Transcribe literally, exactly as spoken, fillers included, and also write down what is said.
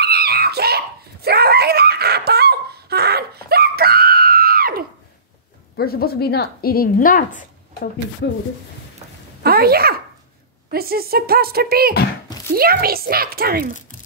You keep throwing the apple on the ground! We're supposed to be not eating not healthy food. Oh yeah! This is supposed to be yummy snack time!